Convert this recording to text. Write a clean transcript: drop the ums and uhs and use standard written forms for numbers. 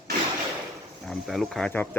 ตามแต่ลูกค้าชอบใจ